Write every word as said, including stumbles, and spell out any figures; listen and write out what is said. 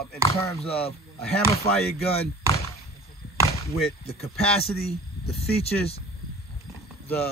In terms of a hammer fire gun with the capacity, the features, the